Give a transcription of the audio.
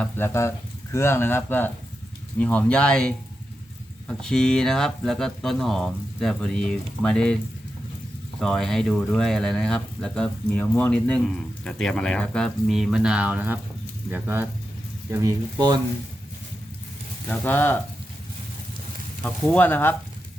แล้วก็เครื่องนะครับก็ มีหอมใหญ่ ผักชีนะครับ แล้วก็ต้นหอมแต่พอดีไม่ได้ ซอยให้ดูด้วยอะไรนะครับ แล้วก็มีมะม่วงนิดนึง จะเตรียมมาแล้ว แล้วก็มีมะนาวนะครับ เดี๋ยวก็ จะมีพริกป่น แล้วก็ ข้าวคั่วนะครับ